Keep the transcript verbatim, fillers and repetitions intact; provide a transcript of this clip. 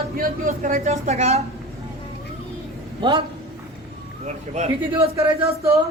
तीन दिवस करायचं असतं का? मग किती दिवस करायचा असतो?